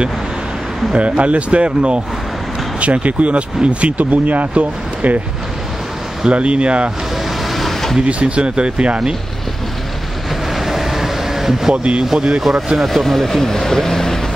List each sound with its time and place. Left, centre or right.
0.9 s speech: right
6.3 s speech: right
7.4 s a sound: centre
8.0 s speech: right
10.5 s vehicle: centre
11.7 s speech: right; by 12.8 s centre
12.8 s speech: centre